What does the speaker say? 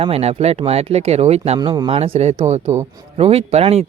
સામેના ફ્લેટમાં એટલે કે રોહિત નામનો માણસ રહેતો હતો. રોહિત પરાણી.